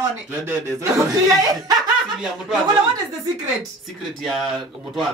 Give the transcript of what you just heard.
Twende nesa. Siri ya mũtwaano. Nĩkũla, what is the secret? Secret ya mũtwaano.